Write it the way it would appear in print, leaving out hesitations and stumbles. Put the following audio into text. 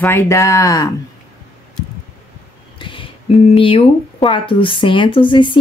Vai dar